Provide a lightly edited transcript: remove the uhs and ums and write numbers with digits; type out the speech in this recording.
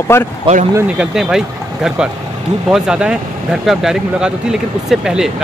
पर और हम लोग निकलते हैं भाई घर पर। धूप बहुत ज़्यादा है, घर पे अब डायरेक्ट मुलाकात होती है, लेकिन उससे पहले।